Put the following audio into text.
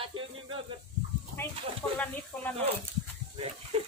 ให้คนละนิดคนละหน่อย